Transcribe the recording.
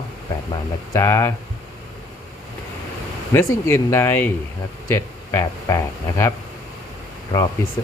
8 มานะจ๊ะ เหนือสิ่งอื่นใดครับ788 นะครับ รอบพิเศษ